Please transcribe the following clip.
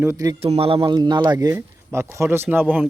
অতিরিক্ত মালামাল না লাগে বা খরচ না বহন।